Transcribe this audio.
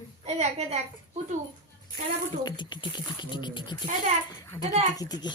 এই দেখ, এই দেখ পুটু, এই দেখ পুটু, এই দেখ, এই দেখ।